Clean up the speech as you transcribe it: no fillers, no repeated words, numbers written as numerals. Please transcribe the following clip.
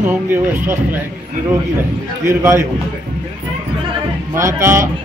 होंगे, वे स्वस्थ रहेंगे, निरोगी रहेंगे, दीर्घायु होंगे। माँ का।